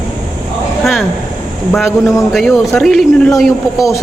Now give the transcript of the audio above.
Ha? Bago naman kayo. Sarili nyo na lang yung focus.